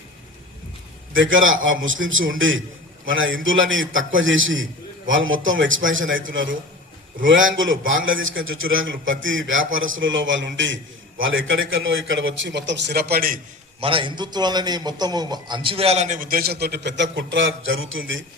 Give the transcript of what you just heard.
దగ్గర ఆ ముస్లిమ్స్ ఉండి మన హిందువులని తక్కువ చేసి వాళ్ళు మొత్తం ఎక్స్పాన్షన్ అవుతున్నారు. రోయాంగులు బంగ్లాదేశ్ నుంచి వచ్చి రోయాంగులు ప్రతి వ్యాపారస్తులలో వాళ్ళు ఉండి వాళ్ళు ఎక్కడెక్కడనో ఇక్కడ వచ్చి మొత్తం స్థిరపడి మన హిందుత్వాలని మొత్తం అణచివేయాలనే ఉద్దేశంతో పెద్ద కుట్ర జరుగుతుంది.